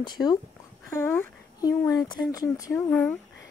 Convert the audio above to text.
Too? Huh? You want attention too, huh?